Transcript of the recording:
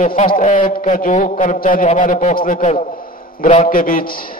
First aid का जो कर्मचारी हमारे बॉक्स लेकर ग्राउंड के बीच।